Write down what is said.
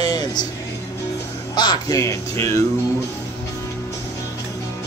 Hands. I can too.